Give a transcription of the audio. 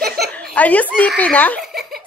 Are you sleepy na?